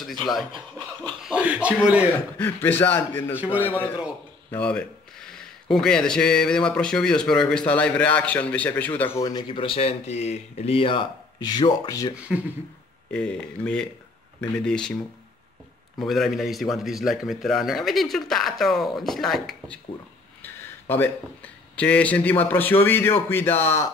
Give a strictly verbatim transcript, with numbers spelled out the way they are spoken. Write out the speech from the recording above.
Dislike. Ci voleva. Pesanti. Ci volevano troppo. No, vabbè. Comunque niente, ci vediamo al prossimo video. Spero che questa live reaction vi sia piaciuta con i presenti Elia, George e me, me medesimo. Ma vedrai i milanisti quanti dislike metteranno. Avete insultato, dislike, sicuro. Vabbè, ci sentiamo al prossimo video qui da.